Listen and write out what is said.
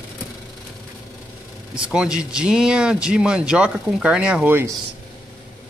Escondidinha de mandioca com carne e arroz.